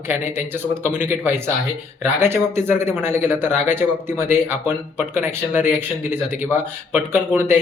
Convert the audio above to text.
प्रामुख्याने त्यांच्यासोबत कम्युनिकेट व्हायचं आहे. रागाच्या बाबतीत जर कधी म्हणायला गेलं तर रागाच्या बाबतीमध्ये आपण पटकन ॲक्शनला रिॲक्शन दिली जाते किंवा पटकन कोणत्याही.